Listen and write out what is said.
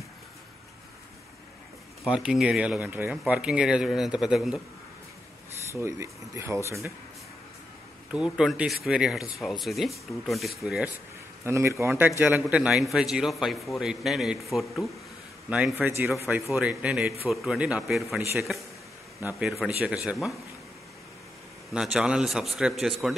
Parking ఏరియాలో enter అయ్యాం. Parking area చూడండి ఎంత పెద్దగా ఉందో. సో ఇది హౌస్ అండి. 220 square yards house ఇది, 220 స్క్వేర్ యార్డ్స్. నన్ను మీరు కాంటాక్ట్ చేయాలనుకుంటే 9505489842, 9505489842 అండి. నా పేరు ఫణిశేఖర్ శర్మ. నా ఛానల్ని సబ్స్క్రైబ్ చేసుకోండి.